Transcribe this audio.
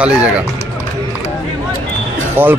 खाली जगह।